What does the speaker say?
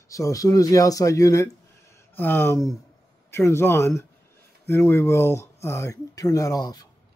So as soon as the outside unit turns on, then we will turn that off.